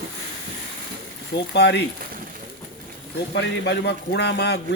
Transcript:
સોપારી, સોપારીની બાજુમાં ખૂણામાં.